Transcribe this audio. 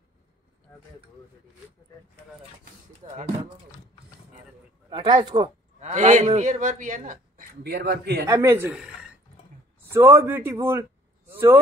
अबे भोसड़ी, ये तो टेस्ट करा रहा। सीधा हाथ डालो। हटा इसको। हाँ, बियर बर्फी है ना? बियर बर्फी है ना? Amazing, so beautiful, so.